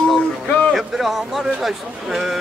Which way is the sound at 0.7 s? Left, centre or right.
Centre.